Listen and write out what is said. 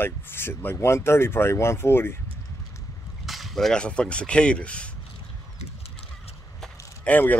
Like 1:30, probably 1:40. But I got some fucking cicadas. And we got